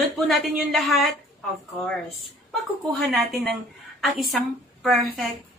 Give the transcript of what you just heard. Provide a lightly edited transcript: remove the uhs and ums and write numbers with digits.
Po natin yun lahat, of course, makukuha natin ang isang perfect